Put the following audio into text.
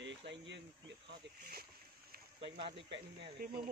ខ្លែងយើងមានថតទេខ្លែងបានដូចប៉ែកនេះមែន។